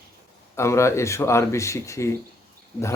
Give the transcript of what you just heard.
আমরা এসো আরবি শিখি।